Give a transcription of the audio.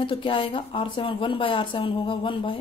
तो क्या आएगा, R7 1 by R7 होगा, 1 बाय।